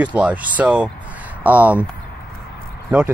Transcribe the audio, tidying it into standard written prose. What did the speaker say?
Fuselage. So, note to